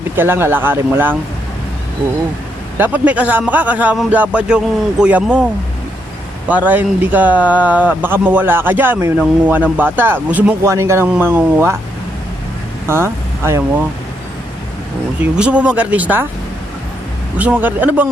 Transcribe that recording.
Ka lang, lalakarin mo lang. Oo. Dapat may kasama ka, kasama mo dapat yung kuya mo. Para hindi ka, baka mawala ka dyan, may nangunguha ng bata. Gusto mong kuhanin ka ng mangunguha? Ha? Ayaw mo? Oo, sige. Gusto mo mag-artista? Gusto mo mag-artista? Ano bang